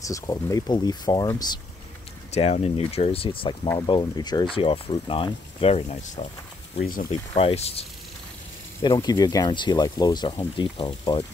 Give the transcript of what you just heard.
This is called Mapleleaf Farms down in New Jersey. It's like Marlboro, New Jersey, off Route 9. Very nice stuff. Reasonably priced. They don't give you a guarantee like Lowe's or Home Depot, but